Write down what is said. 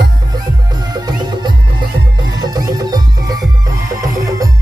(no speech)